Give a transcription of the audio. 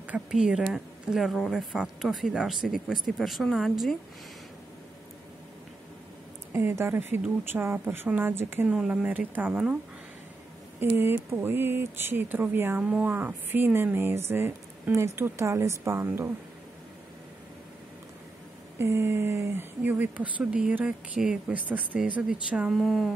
Capire l'errore fatto a fidarsi di questi personaggi e dare fiducia a personaggi che non la meritavano, e poi ci troviamo a fine mese nel totale sbando. E io vi posso dire che questa stesa, diciamo,